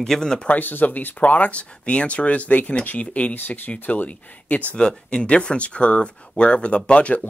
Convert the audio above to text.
Given the prices of these products, the answer is they can achieve 86 utility. It's the indifference curve wherever the budget